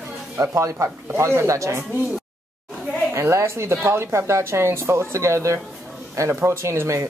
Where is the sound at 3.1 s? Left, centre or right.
Right.